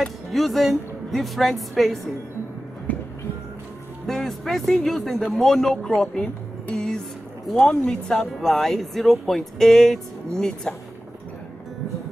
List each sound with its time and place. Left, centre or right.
0.0 s speech: centre
2.9 s music: left
4.1 s speech: centre
8.1 s speech: centre